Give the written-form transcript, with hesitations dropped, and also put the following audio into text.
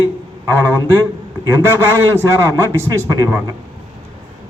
அவனை வந்து எந்த காலேஜிலும் சேராமல் டிஸ்மிஸ் பண்ணிடுவாங்க.